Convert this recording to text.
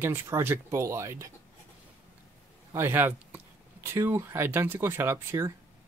Against Project Bolide. I have two identical setups here.